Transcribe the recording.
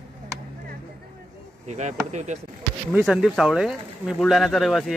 हे काय पडते होते? मी संदीप सावळे, मी बुलढाण्याचा रहिवासी.